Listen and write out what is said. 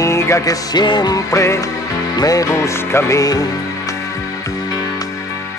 Que siempre me busca a mí.